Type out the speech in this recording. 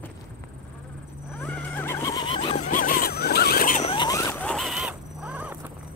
(no speech)